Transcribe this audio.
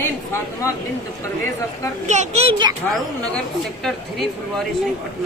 Fatima Bint Parvez Akhtar, Haroon Nagar, sector 3, Phulwari Sharif, Patna.